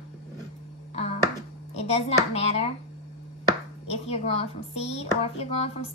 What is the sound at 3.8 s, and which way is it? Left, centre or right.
A woman's voice, centre.